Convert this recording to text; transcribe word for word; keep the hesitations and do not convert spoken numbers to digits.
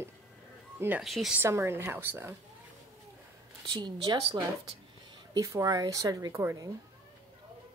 No, she's somewhere in the house, though. She just left before I started recording.